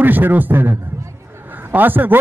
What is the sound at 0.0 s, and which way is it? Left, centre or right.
A man's voice, right.